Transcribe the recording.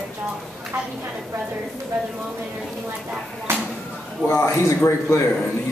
Did y'all have any kind of brother moment or anything like that for that? Well, he's a great player, and